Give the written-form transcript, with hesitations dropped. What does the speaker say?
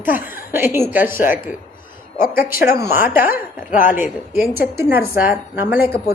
ఇంకా షాక్. ఒక్క క్షణం మాట రాలేదు. ఏం చెప్తున్నారు సార్, నమ్మలేకపో.